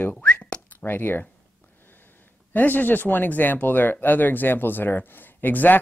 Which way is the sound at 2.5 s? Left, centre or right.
Left.